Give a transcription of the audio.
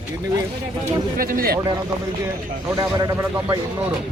8 189, 150, 290, 200.